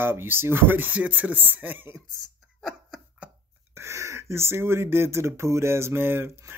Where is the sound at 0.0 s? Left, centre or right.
Right.